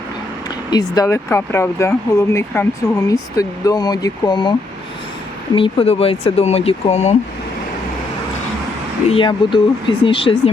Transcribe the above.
Іздалека, правда, головний храм цього міста Дуомо ді Комо. Мені подобається Дуомо ді Комо. Я буду пізніше знімати.